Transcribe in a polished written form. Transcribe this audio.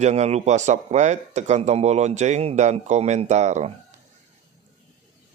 Jangan lupa subscribe, tekan tombol lonceng, dan komentar.